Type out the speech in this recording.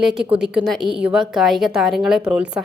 കുതിക്കുന്ന ഈ യുവ കായിക താരങ്ങളെ.